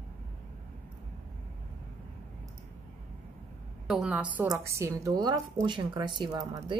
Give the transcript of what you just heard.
У нас 47 долларов. Очень красивая модель.